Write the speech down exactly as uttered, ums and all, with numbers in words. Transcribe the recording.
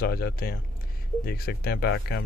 आ जाते हैं। देख सकते हैं बैक कैमरा।